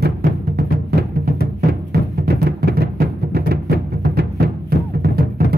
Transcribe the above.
(no speech)